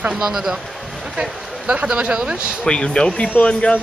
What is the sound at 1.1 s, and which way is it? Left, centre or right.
Speech, right.